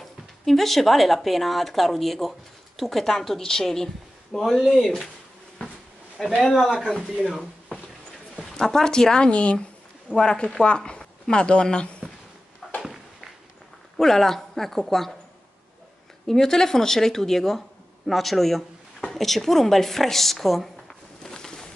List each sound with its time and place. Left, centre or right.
0.5 s speech: centre
6.4 s speech: centre
8.5 s speech: centre; by 9.7 s left
10.1 s speech: centre
12.8 s a sound: centre
13.9 s speech: centre
16.3 s speech: centre
21.2 s a sound: centre